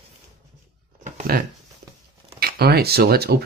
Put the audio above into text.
That. Alright, so let's open.